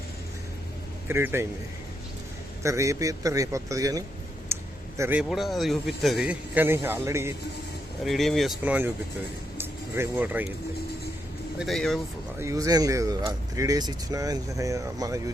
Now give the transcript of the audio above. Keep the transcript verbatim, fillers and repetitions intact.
Credit అయింది. అయితే రేపు ఎత్తే రేపు వస్తుంది, కానీ అయితే రేపు కూడా అది చూపిస్తుంది, కానీ ఆల్రెడీ రిడీమ్ చేసుకున్నాం అని చూపిస్తుంది. రేపు కూడా ట్రై చేస్తే అయితే యూజ్ ఏం లేదు. ఆ త్రీ డేస్ ఇచ్చినా మన యూజ్.